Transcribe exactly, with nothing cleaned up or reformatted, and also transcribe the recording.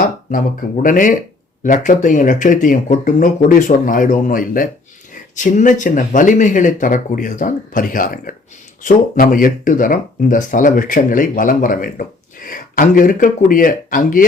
நமக்கு உடனே லட்சத்தையும் லட்சத்தையும் கொட்டும்னோ கோடீஸ்வரன் ஆயிடும்னோ இல்லை, சின்ன சின்ன வலிமைகளை தரக்கூடியது தான் பரிகாரங்கள். ஸோ நம்ம எட்டு தரம் இந்த ஸ்தல விருட்சங்களை வலம் வர வேண்டும். அங்கே இருக்கக்கூடிய அங்கேயே.